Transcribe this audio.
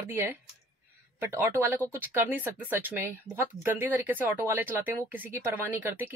दिया है, but auto वाले को कुछ कर नहीं सकते सच में। बहुत गंदे तरीके से ऑटो वाले चलाते हैं, वो किसी की परवाह नहीं करते कि।